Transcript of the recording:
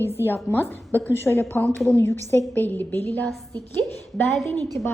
İzi yapmaz. Bakın şöyle pantolonu yüksek belli, beli lastikli. Belden itibaren.